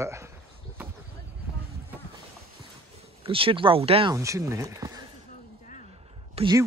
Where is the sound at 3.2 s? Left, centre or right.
Centre.